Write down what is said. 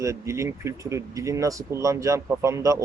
Dilin kültürü, dilin nasıl kullanacağım kafamda.